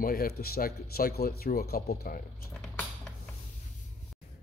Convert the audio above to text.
Might have to cycle it through a couple times.